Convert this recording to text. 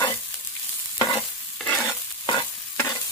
(no speech)